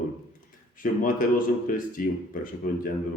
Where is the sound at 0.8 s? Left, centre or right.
Left.